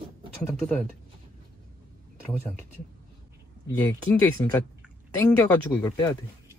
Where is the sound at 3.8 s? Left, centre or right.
Centre.